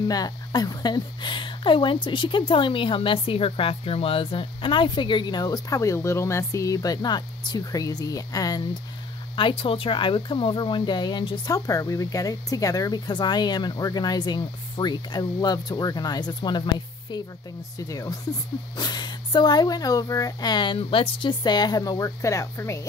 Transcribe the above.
Met. I went to, she kept telling me how messy her craft room was, and I figured, you know, it was probably a little messy, but not too crazy. And I told her I would come over one day and just help her. We would get it together because I am an organizing freak. I love to organize. It's one of my favorite things to do. So I went over, and let's just say I had my work cut out for me.